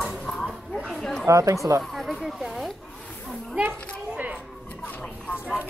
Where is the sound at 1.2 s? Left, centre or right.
Right.